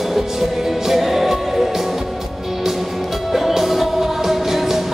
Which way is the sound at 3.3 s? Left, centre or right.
Centre.